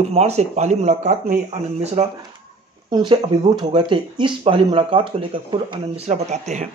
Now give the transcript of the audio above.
कुमार से पहली मुलाकात में ही आनंद मिश्रा उनसे अभिभूत हो गए थे। इस पहली मुलाकात को लेकर खुद आनंद मिश्रा बताते हैं।